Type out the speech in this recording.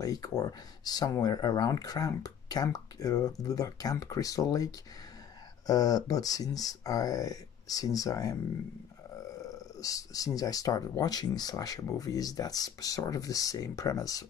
Lake or somewhere around Camp Crystal Lake. But since I started watching slasher movies, that's sort of the same premise.